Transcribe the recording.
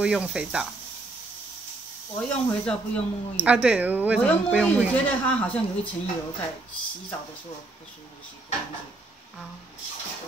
不用肥皂？我用肥皂，不用沐浴。啊，对，为什么不用沐浴？觉得它好像有一层油在洗澡的时候不舒服，洗不干净。啊。